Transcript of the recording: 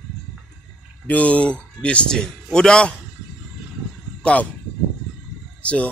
Do this thing. Udo, come. So.